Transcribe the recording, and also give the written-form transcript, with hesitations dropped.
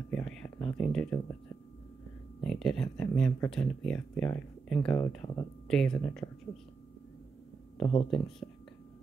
FBI had nothing to do with it. They did have that man pretend to be FBI and go tell Dave in the churches. The whole thing's sick.